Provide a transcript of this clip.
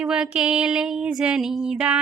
केले जनी.